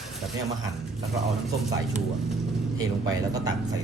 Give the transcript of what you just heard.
แบบนี้มาหั่นแล้วก็เอาน้ำส้มสายชูอะเทลงไปแล้วก็ตักใส่